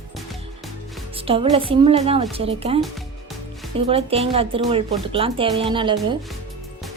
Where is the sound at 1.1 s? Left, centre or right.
Centre.